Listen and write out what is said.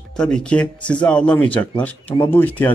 Tabii ki sizi avlamayacaklar ama bu ihtiyacı